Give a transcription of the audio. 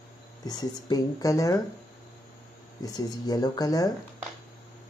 This is pink color. This is yellow color.